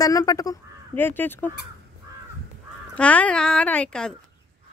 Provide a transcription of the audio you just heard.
అన్నం పట్టుకో, చేసుకో. ఆడ కాదు.